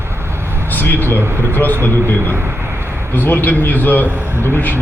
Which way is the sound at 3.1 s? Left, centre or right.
Left.